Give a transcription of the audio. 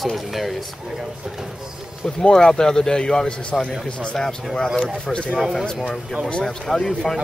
So is Janarius. With Moore out the other day, you obviously saw an increase in snaps, and you were out there with the first team offense more, get more snaps. How do you find